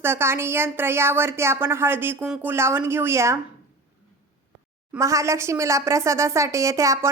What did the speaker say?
आणि यंत्र यावरती आपण हळदी कुंकू लावून घेऊया. महालक्ष्मीला प्रसादासाठी येथे आपण.